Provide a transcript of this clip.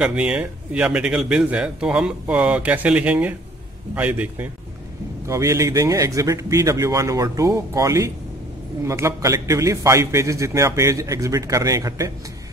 करनी है या मेडिकल बिल्स है तो हम कैसे लिखेंगे, आइए देखते हैं। तो अब ये लिख देंगे एग्जिबिट PW1/2 कॉली, मतलब कलेक्टिवली 5 पेजेस जितने आप पेज एग्जिबिट कर रहे हैं इकट्ठे।